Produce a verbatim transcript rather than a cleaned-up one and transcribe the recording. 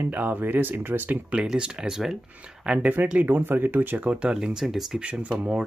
And uh, various interesting playlists as well. And definitely don't forget to check out the links in description for more.